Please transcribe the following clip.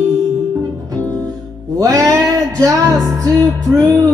Well, just to prove.